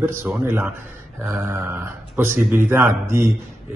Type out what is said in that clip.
Persone la possibilità di